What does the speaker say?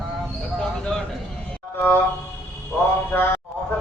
ఓం.